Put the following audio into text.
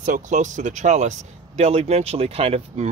So close to the trellis, they'll eventually kind of